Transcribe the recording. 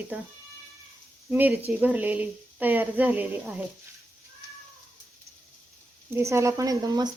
इथं मिरची भरलेली तयार झालेली आहे. दिसायला पण एकदम मस्त.